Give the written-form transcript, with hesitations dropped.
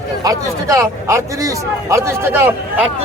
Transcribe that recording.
38 টাকা, 38, 38 টাকা, 38।